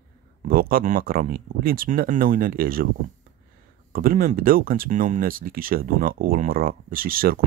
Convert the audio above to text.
بعقاد المكرمي، واللي نتمنى انه ينال إعجابكم. قبل ما نبداو كنتمناو من الناس اللي كيشاهدونا أول مرة باش يشاركوا.